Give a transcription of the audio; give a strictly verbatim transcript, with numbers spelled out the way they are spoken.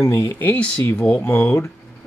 In the A C volt mode,